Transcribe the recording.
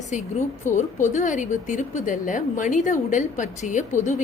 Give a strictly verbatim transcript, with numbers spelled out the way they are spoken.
Group four பொது அறிவு திருப்புதல்ல மனித உடல் பற்றிய பொது.